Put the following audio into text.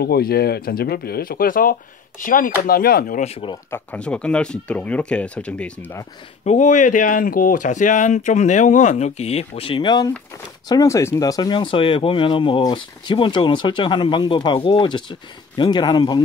이제 전자밸브죠. 그래서 시간이 끝나면 이런 식으로 딱 관수가 끝날 수 있도록 이렇게 설정되어 있습니다. 요거에 대한 그 자세한 좀 내용은 여기 보시면 설명서에 있습니다. 설명서에 보면은 뭐 기본적으로 설정하는 방법하고 이제 연결하는